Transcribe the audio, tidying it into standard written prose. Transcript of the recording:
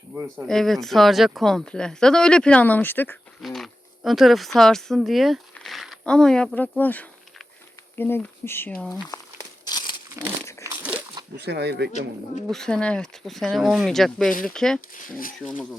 Böyle saracak. Evet, saracak komple. Zaten öyle planlamıştık. Evet. Ön tarafı sarsın diye. Ama yapraklar yine gitmiş ya. Artık. Bu sene hayır, bekleme onları. Bu sene evet, bu sene olmayacak belli ki. Bu sene bir şey olmaz.